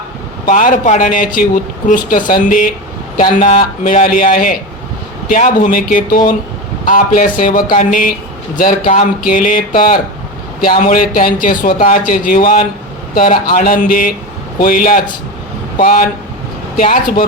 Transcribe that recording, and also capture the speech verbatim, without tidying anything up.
पार पाडण्याची उत्कृष्ट संधी त्यांना मिळाली आहे. त्या भूमिकेतून आपल्या सेवकांनी जर काम केले तर त्यामुळे त्यांचे स्वतःचे जीवन तर आनंदी होईलच, पण त्याचबरोबर.